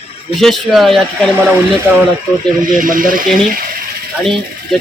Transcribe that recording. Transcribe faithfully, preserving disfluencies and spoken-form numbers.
विशेष अ, या ठिकाणी मला उल्लेख करावा लागतो ते म्हणजे मंदार केणी आणि.